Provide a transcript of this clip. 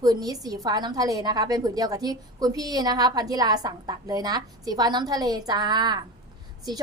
ผืนนี้สีฟ้าน้ำทะเลนะคะ เป็นผืนเดียวกับที่คุณพี่นะคะ พันธิลาสั่งตัดเลยนะ สีฟ้าน้ำทะเลจ้า สีช